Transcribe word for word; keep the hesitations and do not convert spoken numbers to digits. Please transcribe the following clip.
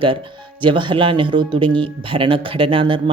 ജവഹർലാൽ നെഹ്റു തുടങ്ങി ഭരണഘടനാ നിർമ്മാണ.